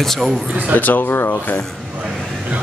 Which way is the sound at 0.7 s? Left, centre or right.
Left.